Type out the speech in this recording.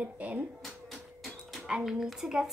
It in, and you need to get